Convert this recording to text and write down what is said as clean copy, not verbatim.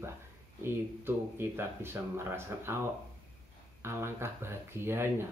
Itu kita bisa merasakan alangkah bahagianya.